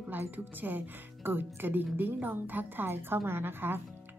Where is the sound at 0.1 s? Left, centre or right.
Right.